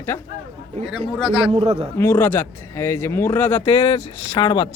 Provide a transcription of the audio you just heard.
এটা মুর্রা জাত। এই যে মুর্রা জাতের ষাঁড় বাচ্চা।